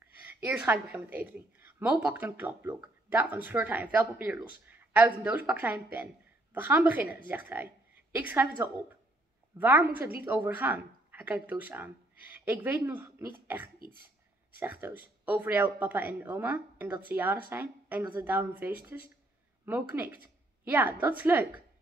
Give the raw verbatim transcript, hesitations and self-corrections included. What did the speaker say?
Eerst ga ik beginnen met E drie. Mo pakt een kladblok. Daarvan scheurt hij een vel papier los. Uit een doos pakt hij een pen. We gaan beginnen, zegt hij. Ik schrijf het wel op. Waar moet het lied over gaan? Hij kijkt Toos aan. Ik weet nog niet echt iets, zegt Toos. Over jouw papa en oma en dat ze jarig zijn en dat het daarom feest is. Mo knikt. Ja, dat is leuk.